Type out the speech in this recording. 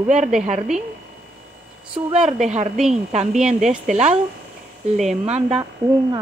Verde jardín, su verde jardín también de este lado, le manda un